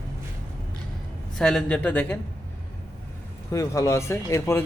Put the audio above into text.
সাইলেন্সারটা দেখেন খুবই ভালো আছে। এরপরে।